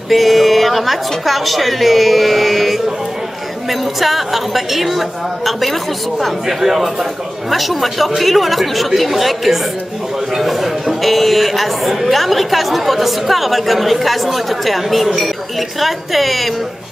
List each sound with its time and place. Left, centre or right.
0.1 s speech: centre
4.0 s a man's voice: centre